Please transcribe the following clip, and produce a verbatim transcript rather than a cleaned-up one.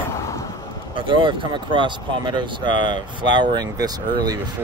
Although I've come across palmettos uh, flowering this early before.